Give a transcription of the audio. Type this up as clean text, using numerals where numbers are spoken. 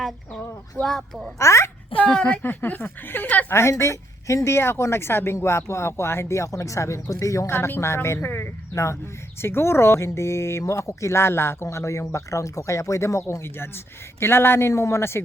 Oh. Gwapo. Ah? Taray. Ah, hindi ako nagsabing gwapo ako, ah, hindi ako nagsabing kundi yung anak Coming from namin. her. No. Siguro hindi mo ako kilala kung ano yung background ko kaya pwede mo akong i-judge. Kilalanin mo muna siguro.